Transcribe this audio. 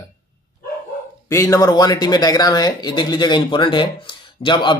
Page number 180 में diagram है, ये देख लीजिएगा, इंपॉर्टेंट है। जब।